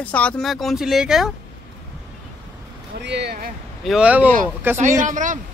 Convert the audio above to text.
साथ में कौन सी लेक है? और ये है यो है वो कश्मीर। राम राम।